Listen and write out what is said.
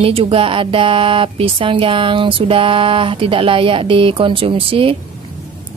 Ini juga ada pisang yang sudah tidak layak dikonsumsi.